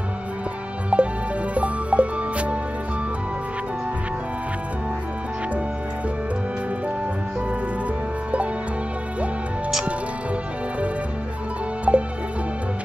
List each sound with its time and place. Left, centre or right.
0.9 s music: right
11.9 s music: right